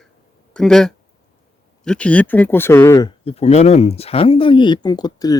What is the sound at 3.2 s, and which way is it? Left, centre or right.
Speech, left.